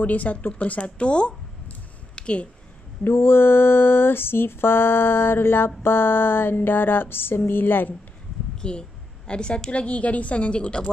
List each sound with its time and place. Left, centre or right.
0.0 s speech: left
3.0 s mantra: left
8.5 s a woman's voice: centre